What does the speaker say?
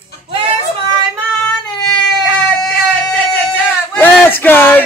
Where's my money? Let's go.